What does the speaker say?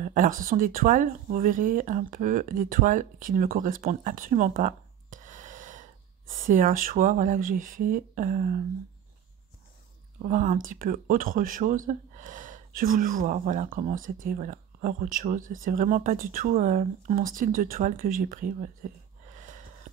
Alors ce sont des toiles, vous verrez un peu des toiles qui ne me correspondent absolument pas. C'est un choix, voilà, que j'ai fait. Voir un petit peu autre chose. Je voulu voir, voilà, comment c'était, voilà, voir autre chose. C'est vraiment pas du tout mon style de toile que j'ai pris. Ouais.